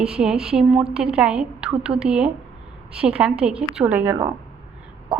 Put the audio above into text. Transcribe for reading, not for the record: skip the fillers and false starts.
এসে সেই মূর্তির গায়ে থুতু দিয়ে সেখান থেকে চলে গেল।